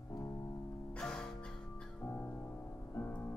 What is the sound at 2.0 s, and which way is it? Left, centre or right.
Music, left.